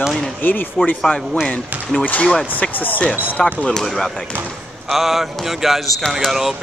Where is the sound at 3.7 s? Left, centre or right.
Centre.